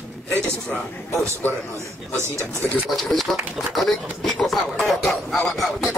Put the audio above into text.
Registrar of Songora North, Mosita. Thank you so much, Registrar, for coming. People power. Our power. Our power. People.